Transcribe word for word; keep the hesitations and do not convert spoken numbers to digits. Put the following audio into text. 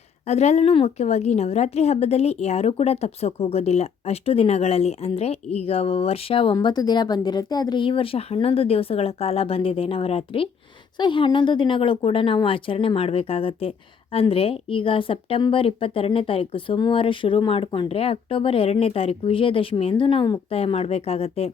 ಅದರಲ್ಲೂ ಮುಖ್ಯವಾಗಿ ನವರಾತ್ರಿ ಹಬ್ಬದಲ್ಲಿ ಯಾರೂ ಕೂಡ ತಪ್ಸೋಕೆ ಹೋಗೋದಿಲ್ಲ. ಅಷ್ಟು ದಿನಗಳಲ್ಲಿ ಅಂದರೆ ಈಗ ವರ್ಷ ಒಂಬತ್ತು ದಿನ ಬಂದಿರುತ್ತೆ, ಆದರೆ ಈ ವರ್ಷ ಹನ್ನೊಂದು ದಿವಸಗಳ ಕಾಲ ಬಂದಿದೆ ನವರಾತ್ರಿ. ಸೊ ಈ ಹನ್ನೊಂದು ದಿನಗಳು ಕೂಡ ನಾವು ಆಚರಣೆ ಮಾಡಬೇಕಾಗತ್ತೆ. ಅಂದರೆ ಈಗ ಸೆಪ್ಟೆಂಬರ್ ಇಪ್ಪತ್ತೆರಡನೇ ತಾರೀಕು ಸೋಮವಾರ ಶುರು ಮಾಡಿಕೊಂಡ್ರೆ ಅಕ್ಟೋಬರ್ ಎರಡನೇ ತಾರೀಕು ವಿಜಯದಶಮಿ ಎಂದು ನಾವು ಮುಕ್ತಾಯ ಮಾಡಬೇಕಾಗತ್ತೆ.